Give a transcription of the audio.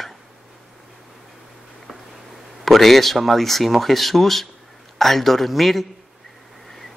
Por eso, amadísimo Jesús, al dormir,